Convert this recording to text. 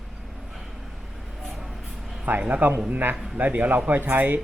ใส่แล้วก็หมุนนะ แล้วเดี๋ยวเราค่อยใช้